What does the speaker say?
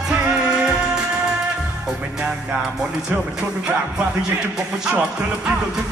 ที โอ้แม่นางงามมนต์ที่เธอเป็นคนกลางฟ้าเธออยากจะบอกว่าชอบเธอและพี่ต้องทุก